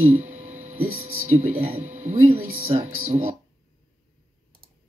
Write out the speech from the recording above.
This stupid ad really sucks. So.